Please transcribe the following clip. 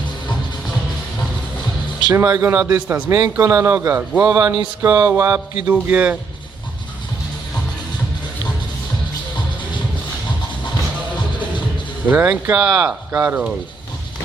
Trzymaj go na dystans, miękko na nogach, głowa nisko, łapki długie. Ręka, Karol.